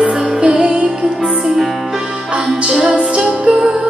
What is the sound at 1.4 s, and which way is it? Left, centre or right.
Music, centre.